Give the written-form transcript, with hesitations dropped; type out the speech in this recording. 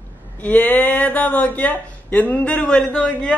ഏതാ നോക്കിയ, എന്തൊരു വലുത് നോക്കിയ.